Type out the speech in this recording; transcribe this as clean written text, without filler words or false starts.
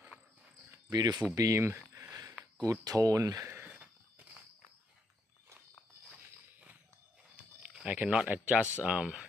Beautiful beam, good tone. I cannot adjust.